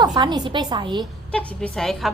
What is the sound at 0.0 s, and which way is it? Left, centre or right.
A woman's voice, centre.